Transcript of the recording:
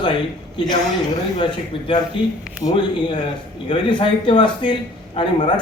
जाईल की ज्यामुळे इंग्रजी भाषिक विद्यार्थी मूळ इंग्रजी साहित्य वाचतील आणि मराठी.